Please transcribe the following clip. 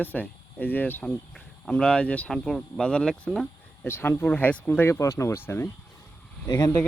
আছে, এই যে আমরা এই যে শানপুর বাজার লাগছে না, এই শানপুর হাই স্কুল থেকে পড়াশোনা করছি আমি। এখান থেকে।